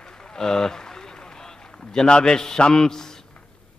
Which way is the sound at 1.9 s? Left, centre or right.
Left.